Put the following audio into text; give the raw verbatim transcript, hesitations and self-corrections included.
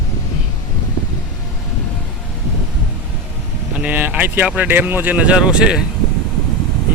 અને અહીંથી આપણે ડેમનો જે નજારો છે.